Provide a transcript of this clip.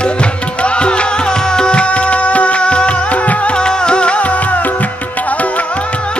(no speech)